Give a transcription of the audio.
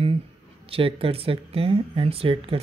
Check कर सकते हैं एंड सेट कर।